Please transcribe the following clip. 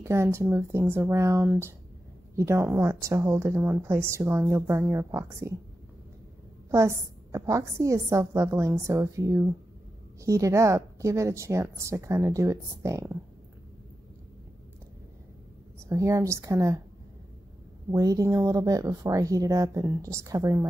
Gun to move things around. You don't want to hold it in one place too long, you'll burn your epoxy. Plus, epoxy is self-leveling, so if you heat it up, give it a chance to kind of do its thing. So here I'm just kind of waiting a little bit before I heat it up and just covering my